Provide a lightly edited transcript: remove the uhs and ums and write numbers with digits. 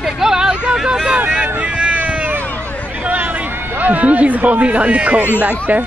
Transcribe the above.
Okay, go, Allie, go, go, go. Go, Allie. He's holding on to Colton back there.